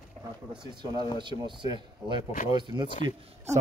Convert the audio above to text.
Tako da se iskreno nadam da ćemo se lepo provesti. Nacki.